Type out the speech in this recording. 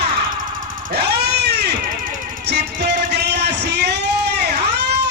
ఏయ్! చిత్తూరు జిల్లా సిఏ.